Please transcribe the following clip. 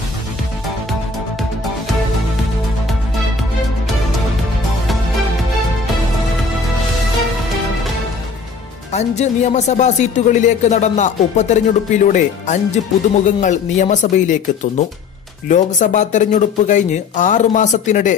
5 നിയമസഭാ സീറ്റുകളിലേക്ക് നടന്ന ഉപതെരഞ്ഞെടുപ്പിലൂടെ 5 പുതുമുഖങ്ങൾ നിയമസഭയിലേക്കെത്തുന്നു. ലോക്സഭാ തെരഞ്ഞെടുപ്പ് കഴിഞ്ഞ് 6 മാസത്തിനിടെ.